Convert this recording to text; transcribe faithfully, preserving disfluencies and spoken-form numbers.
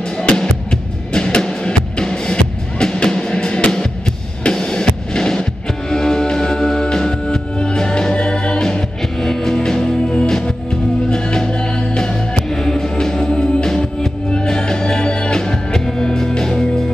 (no speech)